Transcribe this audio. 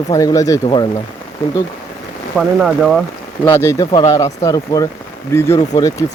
পানিগুলো যাইতে পারে না, কিন্তু পানি না যাইতে পারা রাস্তার উপরে, ব্রিজের উপরে কি।